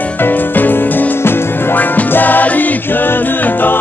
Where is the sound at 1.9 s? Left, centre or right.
Left.